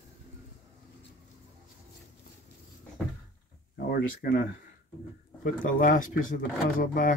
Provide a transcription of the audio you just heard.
Now we're just gonna put the last piece of the puzzle back.